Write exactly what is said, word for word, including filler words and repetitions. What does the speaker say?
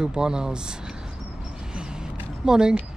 Barnhouse. Morning.